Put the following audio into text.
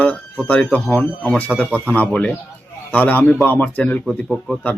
প্রতারিত হন আমার সাথে কথা না বলে, তাহলে আমি বা আমার চ্যানেল কর্তৃপক্ষ তার